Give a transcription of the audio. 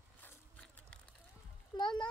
ماما.